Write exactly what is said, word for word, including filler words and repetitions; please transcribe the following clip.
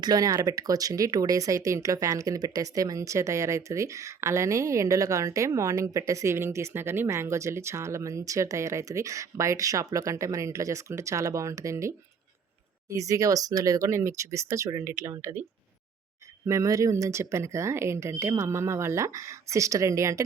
ఇంట్లోనే ఆరబెట్టుకోవచ్చండి. Two days అయితే ఇంట్లో ఫ్యాన్ కింద పెట్టేస్తే మంచిగా తయారవుతుంది. అలానే ఎండలో కావాలంటే మార్నింగ్ పెట్టేసి ఈవినింగ్ తీసినా కానీ మ్యాంగో జెల్లీ చాలా మంచిగా తయారవుతుంది. బయట షాప్లో కంటే మన ఇంట్లో చేసుకుంటే చాలా బాగుంటుందండి. ఈజీగా వస్తుందో లేదో కూడా నేను మీకు చూపిస్తా చూడండి, ఇట్లా ఉంటుంది. మెమరీ ఉందని చెప్పాను కదా, ఏంటంటే మా అమ్మమ్మ వాళ్ళ సిస్టర్ అండి. అంటే.